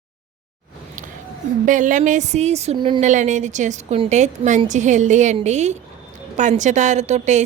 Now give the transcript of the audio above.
బెల్లం వేసి సున్నుండలు అనేది చేసుకుంటే మంచి హెల్దీ అండి. పంచదారతో టేస్ట్.